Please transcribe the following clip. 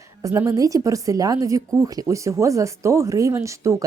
Знамениті порцелянові кухлі усього за 100 гривень штука.